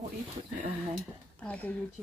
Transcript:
What are you putting it on then? I do YouTube.